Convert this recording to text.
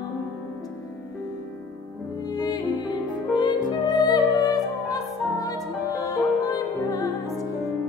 Infant Jesus at my breast.